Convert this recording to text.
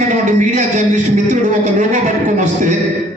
Media journalist మిత్రుడు ఒక logo పట్టుకొని వస్తే.